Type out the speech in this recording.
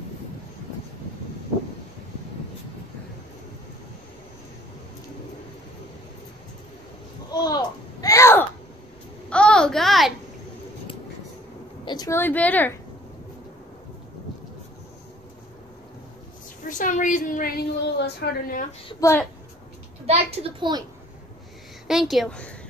Oh, ew. Oh God. It's really bitter. It's for some reason raining a little less harder now, but back to the point. Thank you.